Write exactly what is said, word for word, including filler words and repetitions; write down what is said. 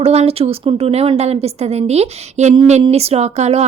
వాళ్ళని చూసుకుంటూనే ఉండాలనిపిస్తుందండి. ఎన్నెన్ని శ్లోకాలు.